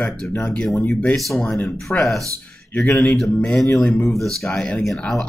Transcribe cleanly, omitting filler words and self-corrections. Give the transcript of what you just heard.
Now again, when you basealign and press, you're going to need to manually move this guy. And again,